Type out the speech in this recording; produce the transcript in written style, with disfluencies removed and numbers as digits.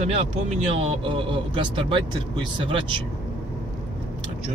Sam ja pominjao gastarbajter koji se vraćaju. Znači,